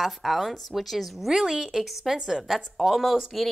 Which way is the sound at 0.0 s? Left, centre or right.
Centre.